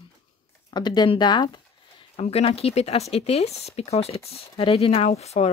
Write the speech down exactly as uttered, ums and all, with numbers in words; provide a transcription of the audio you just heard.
Other than that, I'm gonna keep it as it is because it's ready now for